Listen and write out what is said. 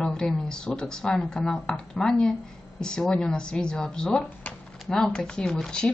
Времени суток, с вами канал Artmania, и сегодня у нас видеообзор на вот такие вот чипсы.